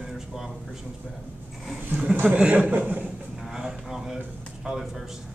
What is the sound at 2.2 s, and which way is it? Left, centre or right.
Speech, right.